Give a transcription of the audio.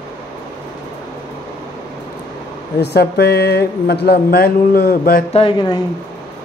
इस सब पे मतलब मैल उल बहता है कि नहीं?